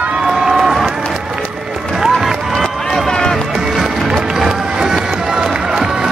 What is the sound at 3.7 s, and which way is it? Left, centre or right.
Music, centre.